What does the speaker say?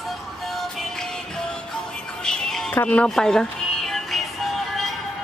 Kham no pai da.